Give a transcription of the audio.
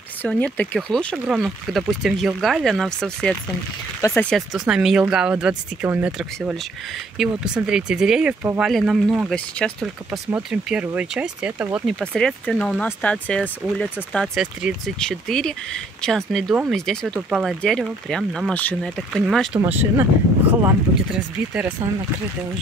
Все, нет таких луж огромных, как, допустим, в Елгаве, она по соседству с нами Елгава, 20 километрах всего лишь. И вот, посмотрите, деревьев повалено много. Сейчас только посмотрим первую часть. Это вот непосредственно у нас стация, улица стация 34, частный дом. И здесь вот упало дерево прямо на машину. Я так понимаю, что машина в хлам будет разбитая, раз она накрытая уже.